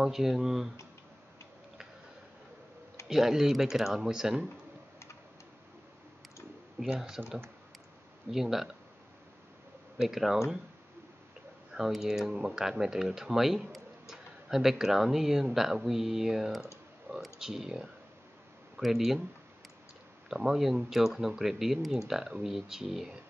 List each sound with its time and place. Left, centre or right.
0.0 s speech: centre
3.1 s speech: centre
6.9 s speech: centre
8.3 s speech: centre
9.9 s speech: centre
11.7 s speech: centre
20.2 s speech: centre